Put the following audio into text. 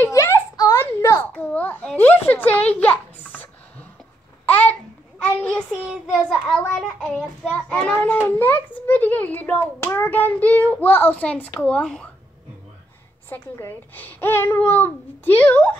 Yes or no? School is You should say yes. And you see there's a L and an A up there. And on our next video, you know what we're gonna do? We're also in school. Second grade. And we'll do.